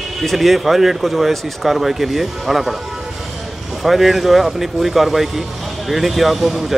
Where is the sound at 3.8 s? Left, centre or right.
Centre.